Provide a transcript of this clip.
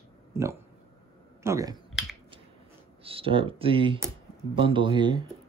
No. Okay. Start with the bundle here.